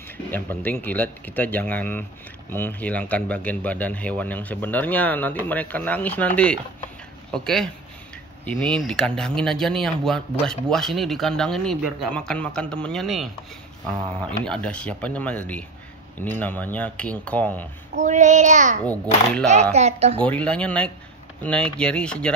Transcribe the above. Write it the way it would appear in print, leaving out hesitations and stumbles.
Yang penting kita jangan menghilangkan bagian badan hewan yang sebenarnya, nanti mereka nangis nanti. Oke. Ini dikandangin aja nih yang buas-buas ini dikandangin nih biar nggak makan-makan temennya nih. Ah, ini ada siapa namanya tadi? Ini namanya King Kong. Gorila. Oh, gorila. Gorilanya naik Jerry sejarah.